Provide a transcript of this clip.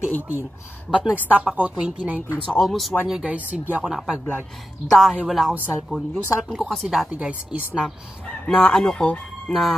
2018. But nag-stop ako 2019. So almost one year, guys, hindi ako nakapag-vlog dahil wala akong cellphone. Yung cellphone ko kasi dati, guys, is na ano ko, na